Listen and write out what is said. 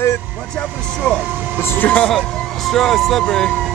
Watch out for the straw. The straw is slippery.